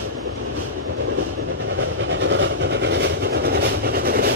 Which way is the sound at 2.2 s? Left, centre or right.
Right.